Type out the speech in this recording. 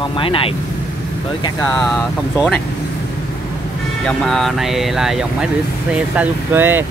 Con máy này với các thông số này. Dòng này là dòng máy rửa xe Sazuke.